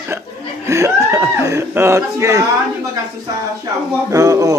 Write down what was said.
Okay. Hindi magastos sa shampoo. Oo.